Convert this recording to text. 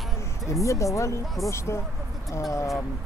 И мне давали просто